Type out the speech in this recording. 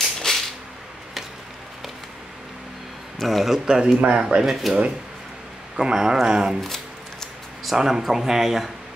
Rồi thước Tajima 7,5 m, có mã là 6502 nha.